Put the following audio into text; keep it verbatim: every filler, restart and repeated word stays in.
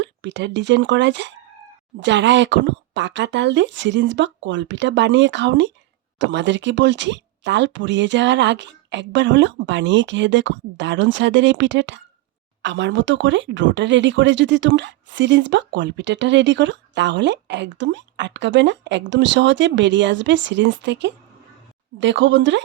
পিঠার ডিজাইন করা যায়। যারা এখনও পাকা তাল দিয়ে সিরিঞ্জ বা কলপিঠা বানিয়ে খাওনি, তোমাদেরকে বলছি তাল পুড়িয়ে যাওয়ার আগে একবার হলেও বানিয়ে খেয়ে দেখো, দারুণ স্বাদের এই পিঠাটা। আমার মতো করে ডোটা রেডি করে যদি তোমরা সিরিঞ্জ বা কলপিঠাটা রেডি করো, তাহলে একদমই আটকাবে না, একদম সহজে বেরিয়ে আসবে সিরিঞ্জ থেকে। দেখো বন্ধুরা।